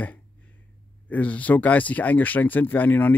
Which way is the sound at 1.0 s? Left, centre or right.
Centre.